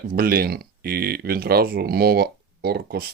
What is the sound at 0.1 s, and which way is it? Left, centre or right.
Speech, right.